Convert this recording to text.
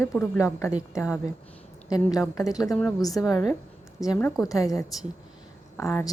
পুরো ব্লগটা দেখতে হবে। দেন ব্লগটা দেখলে তোমরা বুঝতে পারবে যে আমরা কোথায় যাচ্ছি। আর।